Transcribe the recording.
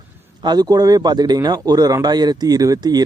அது கூடவே பார்த்துக்கிட்டிங்கன்னா ஒரு 2022.